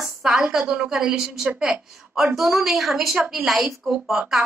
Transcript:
साल का दोनों का रिलेशनशिप है और दोनों ने हमेशा अपनी लाइफ को।